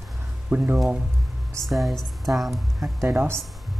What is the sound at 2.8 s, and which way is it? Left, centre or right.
Speech, right.